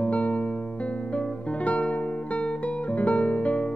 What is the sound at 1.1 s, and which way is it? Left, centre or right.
Guitar, left.